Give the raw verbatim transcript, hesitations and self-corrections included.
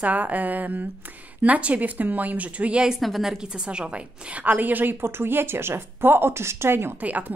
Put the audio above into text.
Na ciebie w tym moim życiu. Ja jestem w energii cesarzowej. Ale jeżeli poczujecie, że po oczyszczeniu tej atmosfery,